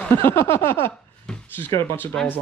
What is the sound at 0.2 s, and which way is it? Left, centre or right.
Speech, left.